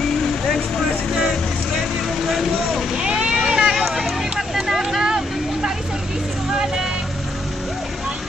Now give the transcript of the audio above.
Next President is Leni Robredo! Tayo sa hindi magnanakaw. Doon po tayo sa hindi sinungaling.